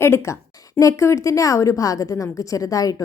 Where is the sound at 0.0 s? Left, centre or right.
Left.